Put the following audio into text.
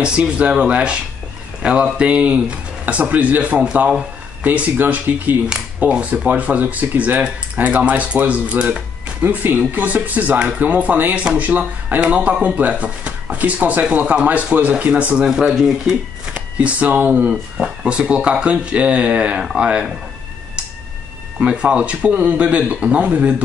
Simples da Everlast. Ela tem essa presilha frontal, tem esse gancho aqui que, pô, você pode fazer o que você quiser, carregar mais coisas, enfim, o que você precisar. Como eu falei, essa mochila ainda não está completa. Aqui você consegue colocar mais coisas aqui nessas entradinhas aqui, que são pra você colocar como é que fala? Tipo um bebedouro, não um bebedouro.